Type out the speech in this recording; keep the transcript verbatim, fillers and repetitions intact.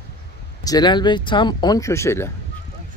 Celal Bey tam on köşeli.